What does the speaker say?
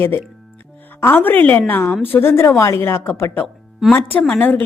அவரில் நாம் சுதந்திரவாளிகளாக்கப்பட்டோம். மற்ற மன்னர்கள்.